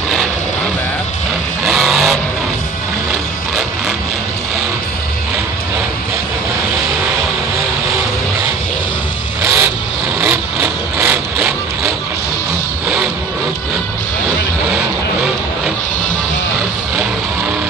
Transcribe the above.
Not bad.